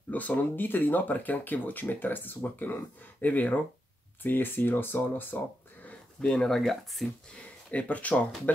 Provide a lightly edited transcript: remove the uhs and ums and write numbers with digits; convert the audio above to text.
Lo so, non dite di no perché anche voi ci mettereste su qualche nome, è vero? Sì, lo so, lo so. Bene ragazzi, e perciò bel